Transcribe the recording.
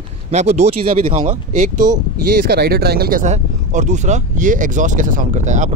मैं आपको दो चीज़ें अभी दिखाऊंगा, एक तो ये इसका राइडर ट्रायंगल कैसा है और दूसरा ये एग्जॉस्ट कैसा साउंड करता है। आप।